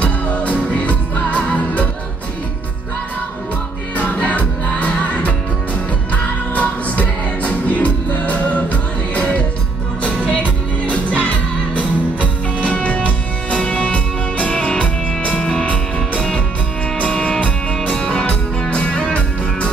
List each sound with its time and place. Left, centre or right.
0.0 s music: left
3.9 s music: left
10.9 s music: left
15.3 s music: left
15.6 s music: left
17.9 s music: centre
18.2 s music: left